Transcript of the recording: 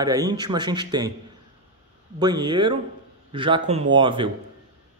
Área íntima a gente tem banheiro, já com móvel.